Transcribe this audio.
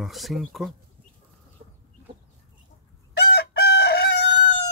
5.